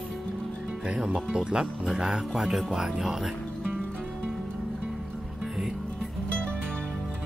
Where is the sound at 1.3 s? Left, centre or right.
Centre.